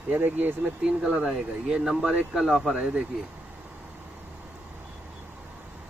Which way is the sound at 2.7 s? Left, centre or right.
Centre.